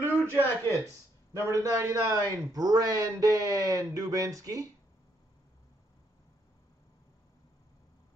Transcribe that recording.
Blue Jackets, number to 99, Brandon Dubinsky.